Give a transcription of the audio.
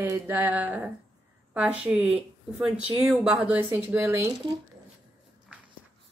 Da parte infantil barra adolescente do elenco.